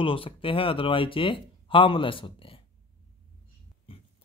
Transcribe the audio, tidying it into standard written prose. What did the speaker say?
हो सकते हैं, अदरवाइज ये हार्मलेस होते हैं।